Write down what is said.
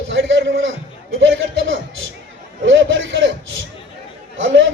Side ಗಾಡಿ ನಿಮ್ಮಣ್ಣ, ನೀವು ಬರಿ ಕಡೆ ತಮ್ಮ. ಓ, ಬರಿ ಕಡೆ. ಅಲ್ಲೋ.